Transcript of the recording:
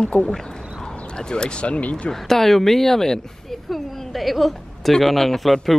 Mongol. Nej, det var ikke sådan ment jo. Der er jo mere vand. Det er poolen, David. Det er godt nok en flot pool.